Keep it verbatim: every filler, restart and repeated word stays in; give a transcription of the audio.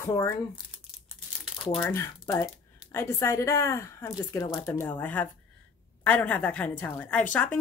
Corn, corn, but I decided, ah, I'm just gonna let them know. I have, I don't have that kind of talent. I have shopping.